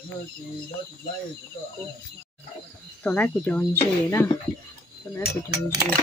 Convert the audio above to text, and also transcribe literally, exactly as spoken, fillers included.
Tổ lại của chọn gì đó, tổ lại của chọn gì.